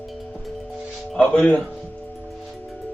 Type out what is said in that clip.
Аби.